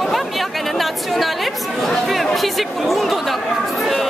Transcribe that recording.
მიაყენა ნაციონალებს, ფიზიკურ უნდოდა.